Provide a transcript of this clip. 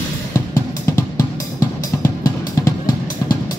(no speech)